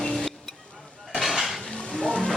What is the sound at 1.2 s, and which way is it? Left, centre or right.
Dishes, centre.